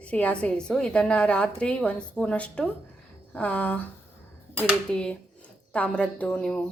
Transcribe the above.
Chia seeds. ಇದನ್ನು ರಾತ್ರಿ 1 ಸ್ಪೂನಷ್ಟು ಈ ರೀತಿ ತಾಮ್ರದ್ದು ನೀವು.